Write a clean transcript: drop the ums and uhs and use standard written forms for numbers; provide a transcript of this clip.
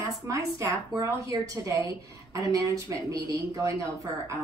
Ask my staff, we're all here today at a management meeting going over